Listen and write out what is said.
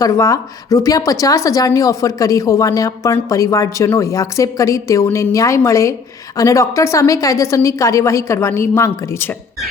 કરવા રૂપિયા 50,000ની ઓફર કરી હોવાના પણ પરિવારજનોએ આક્ષેપ કરી તેઓને ન્યાય મળે અને ડોક્ટર સામે કાયદેસરની કાર્યવાહી કરવાની માંગ કરી છે.